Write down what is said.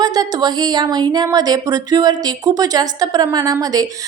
तत्व हे या महिन्यामध्ये पृथ्वीवरती खूप जास्त प्रमाणामध्ये.